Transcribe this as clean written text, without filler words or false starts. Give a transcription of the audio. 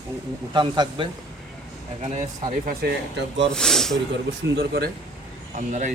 উঠান থাকবে। এখানে চারিপাশে একটা ঘর তৈরি করব সুন্দর করে। আপনারা।